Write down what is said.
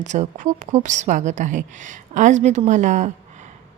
खूप खूप स्वागत आहे. आज मी तुम्हाला